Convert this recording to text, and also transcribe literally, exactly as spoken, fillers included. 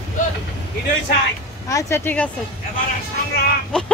আচ্ছা ঠিক আছে। এবার সংগ্রাম।